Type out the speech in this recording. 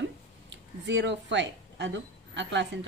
05 അതും ആ ക്ലാസ്.